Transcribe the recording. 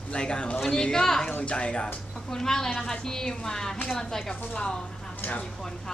รายการของเราวันนี้ให้กำลังใจกัน ขอบคุณมากเลยนะคะที่มาให้กำลังใจกับพวกเรานะคะทั้งสี่คนค่ะ